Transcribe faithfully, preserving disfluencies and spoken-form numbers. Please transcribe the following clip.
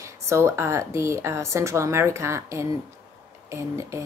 So uh, the uh, Central America and, and, and.